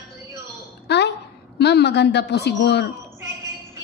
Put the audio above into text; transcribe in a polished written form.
Tuyo. Ay, ma'am, maganda po siguro. Second.